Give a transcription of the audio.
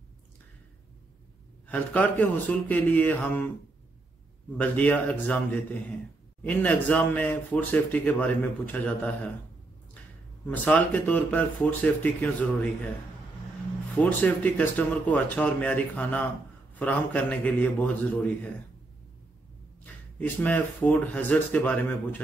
Health card के हुसूल के लिए हम बल्दिया एग्ज़ाम देते हैं। इन एग्ज़ाम में फूड सेफ्टी के बारे में पूछा जाता है। मिसाल के तौर पर फूड सेफ्टी क्यों ज़रूरी है? Food safety customer को अच्छा और मयारी खाना फराहम करने के लिए बहुत ज़रूरी है। इसमें फूड हैज़र्ड्स के बारे में पूछा।